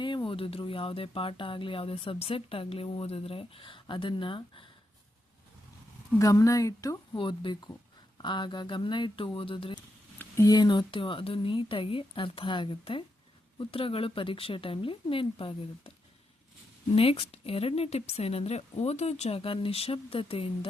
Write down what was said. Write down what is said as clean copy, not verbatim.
ಓದಿದ್ರು, ಯಾವುದೇ ಪಾಠ ಆಗಲಿ, ಯಾವುದೇ ಸಬ್ಜೆಕ್ಟ್ ಆಗಲಿ ಓದಿದ್ರೆ ಅದನ್ನು ಗಮನ ಇಟ್ಟು ಓದಬೇಕು. ಆಗ ಗಮನ ಇಟ್ಟು ಓದಿದ್ರೆ ಏನು ಓದ್ತೀವೋ ಅದು ನೀಟಾಗಿ ಅರ್ಥ ಆಗುತ್ತೆ. ಉತ್ತರಗಳು ಪರೀಕ್ಷೆ ಟೈಮ್ಲಿ ನೆನಪಾಗಿರುತ್ತೆ. ನೆಕ್ಸ್ಟ್ ಎರಡನೇ ಟಿಪ್ಸ್ ಏನಂದರೆ, ಓದೋ ಜಾಗ ನಿಶಬ್ದತೆಯಿಂದ.